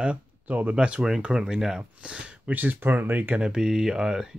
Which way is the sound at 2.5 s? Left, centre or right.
Right.